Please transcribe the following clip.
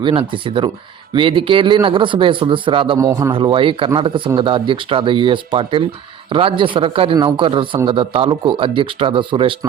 ವಿನಂತಿಸಿದರು. ವೇದಿಕೆಯಲ್ಲಿ ನಗರಸಭೆಯ ಸದಸ್ಯರಾದ ಮೋಹನ್ ಹಲ್ವಾಯಿ, ಕರ್ನಾಟಕ ಸಂಘದ ಅಧ್ಯಕ್ಷರಾದ US Patil, ರಾಜ್ಯ ಸರ್ಕಾರಿ ನೌಕರರ ಸಂಘದ ತಾಲೂಕು ಅಧ್ಯಕ್ಷರಾದ ಸುರೇಶ್.